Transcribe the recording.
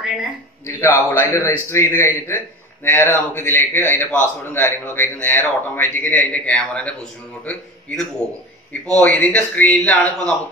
ഇതിലേക്ക് ആവുള്ളൂ. അതിൽ രജിസ്റ്റർ ചെയ്ത് കഴിഞ്ഞിട്ട് നേരെ നമുക്ക് ഇതിലേക്ക് അതിന്റെ പാസ്വേഡും കാര്യങ്ങളൊക്കെ ആയിട്ട് നേരെ ഓട്ടോമാറ്റിക്കലി അതിന്റെ ക്യാമറേന്റെ പൊസിഷനിലോട്ട് ഇത് പോകും. ഇപ്പോ ഇതിന്റെ സ്ക്രീനിലാണ് ഇപ്പൊ നമുക്ക്.